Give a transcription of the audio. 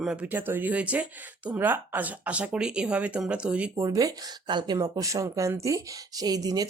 পিঠা তৈরি হয়েছে। তোমরা আশা করি এভাবে তোমরা তৈরি করবে। কালকে মকর সংক্রান্তি, সেই দিনে।